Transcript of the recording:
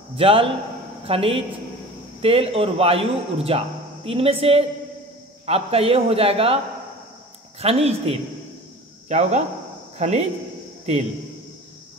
जल, खनिज तेल और वायु ऊर्जा। तीन में से आपका ये हो जाएगा खनिज तेल। क्या होगा? खनिज तेल।